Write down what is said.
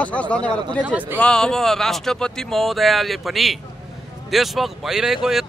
र अब राष्ट्रपति महोदयाले पनि देशमा भइरहेको।